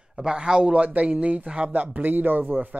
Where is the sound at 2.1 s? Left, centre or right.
Right.